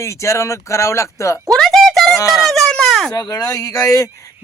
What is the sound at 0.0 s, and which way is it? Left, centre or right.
Speech, left.